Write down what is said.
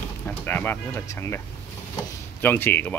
Đá bát rất là trắng đẹp. Gioăng chỉ của bọn.